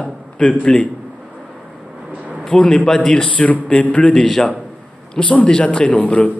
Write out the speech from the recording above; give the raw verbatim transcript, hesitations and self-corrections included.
Peuplé. Pour ne pas dire surpeuplé déjà. Nous sommes déjà très nombreux.